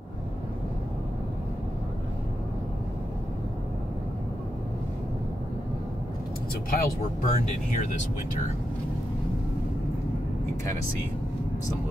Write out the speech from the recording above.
So piles were burned in here this winter. You can kind of see some